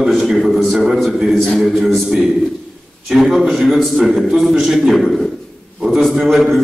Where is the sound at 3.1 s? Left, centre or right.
Centre.